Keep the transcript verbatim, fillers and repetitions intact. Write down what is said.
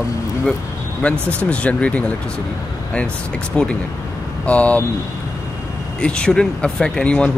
When the system is generating electricity and it's exporting it, um, it shouldn't affect anyone.